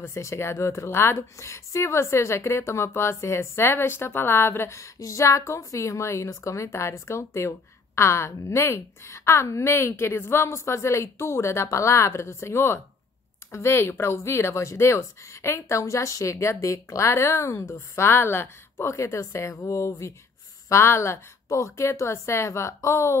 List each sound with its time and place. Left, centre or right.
0.0 s speech: left